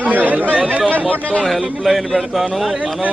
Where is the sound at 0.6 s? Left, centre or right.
Right.